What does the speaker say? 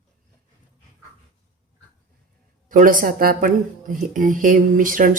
थोडंसं आता आपण हे मिश्रण.